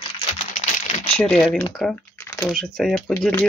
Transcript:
Черевінка. Теж це я поділила.